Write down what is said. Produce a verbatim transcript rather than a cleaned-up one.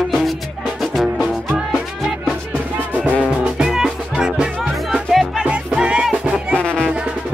Ay, niña cosita, tú tienes un cuerpo hermoso que parece sirenita.